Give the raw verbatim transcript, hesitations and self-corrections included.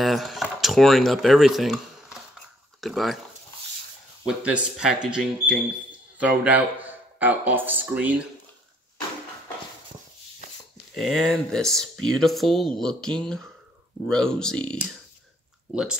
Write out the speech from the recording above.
Uh, touring up everything. Goodbye. With this packaging getting thrown out, out off screen. And this beautiful looking Rosie. Let's